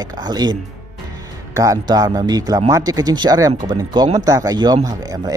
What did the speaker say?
Al Ain. Ka Inter Miami kala mati ka jing syarem ka banengkong menta ka yom ha ka.